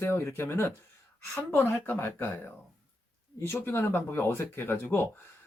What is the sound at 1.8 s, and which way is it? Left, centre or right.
Speech, left.